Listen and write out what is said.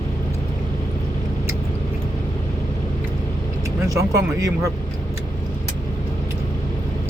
แม่นสองกล่องอะอิ่มครับ